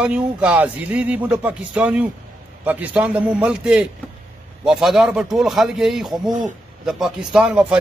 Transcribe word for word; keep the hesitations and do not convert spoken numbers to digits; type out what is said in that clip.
یو که ازلی دی، مو د پاکستان یو. پاکستان د مو ملک دی، وفادار به ټول خلک یې، خو مو د پاکستان وفادار.